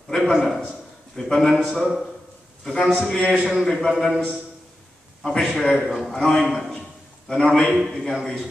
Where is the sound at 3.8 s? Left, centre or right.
Centre.